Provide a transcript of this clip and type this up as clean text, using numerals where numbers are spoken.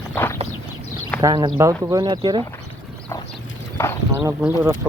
કાંઈ નથી ભાવતું કોઈને અત્યારે. આનો પણ જો રસ્તો.